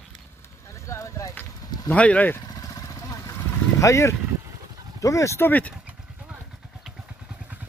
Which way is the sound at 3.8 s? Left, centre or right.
Left.